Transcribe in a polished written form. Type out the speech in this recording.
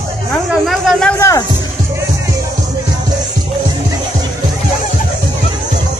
Nalga, nalga, nalga.